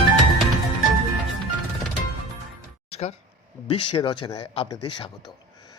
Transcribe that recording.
নমস্কার, বিশ্বের রচনায় আপনাদের স্বাগত।